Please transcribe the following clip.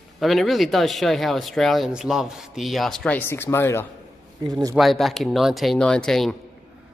I mean, it really does show how Australians love the straight six motor, even as way back in 1919.